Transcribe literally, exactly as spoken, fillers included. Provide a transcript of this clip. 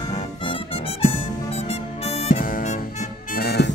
(no speech)